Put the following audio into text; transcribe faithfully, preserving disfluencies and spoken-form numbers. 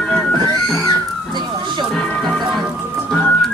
这有秀丽。